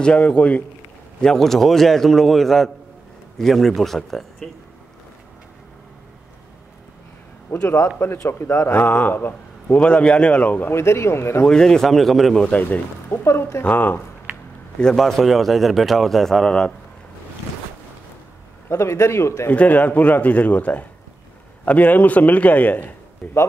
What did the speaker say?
जाए कोई या कुछ हो जाए तुम लोगों के साथ, ये हम नहीं बोल सकता है। वो जो रात वाले चौकीदार आए हाँ, बाबा, वो बस अभी आने वाला होगा। वो इधर ही होंगे ना? वो इधर ही सामने कमरे में होता है, इधर ही ऊपर होते हैं। हाँ, इधर बाहर सो जाता है, इधर बैठा होता है सारा रात। मतलब इधर ही होते हैं इधर रात, पूरी रात इधर ही होता है। अभी रहीम मुझसे मिल के आया है। बाबा।